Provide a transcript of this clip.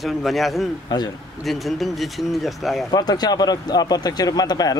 भनेका छन्। हजुर, दिन्छन् पनि जित्छन् जस्तो लाग्यो। प्रत्यक्ष अप्रत्यक्ष रूपमा तपाईँहरूलाई।